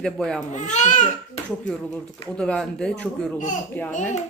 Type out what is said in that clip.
De boyanmamış çünkü çok yorulurduk. O da ben de çok yorulurduk yani.